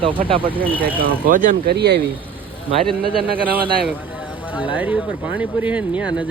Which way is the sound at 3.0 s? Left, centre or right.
Right.